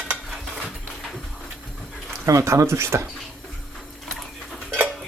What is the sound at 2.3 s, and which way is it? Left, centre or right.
Speech, right.